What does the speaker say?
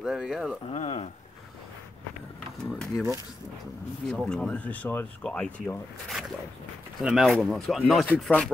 There we go, look. Ah. Gearbox. Gearbox on this side, it's got 80 on it. It's an amalgam. It's got a nice big front.